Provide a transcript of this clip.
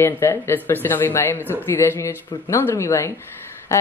Era suposto ser 9:30, mas eu pedi 10 minutos porque não dormi bem.